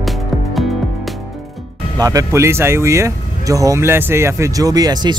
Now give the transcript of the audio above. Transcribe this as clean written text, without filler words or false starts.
वहाँ पे पुलिस आई हुई है, जो होमलेस है या फिर जो भी ऐसे ही।